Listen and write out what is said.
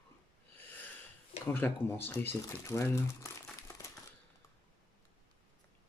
Quand je la commencerai, cette toile.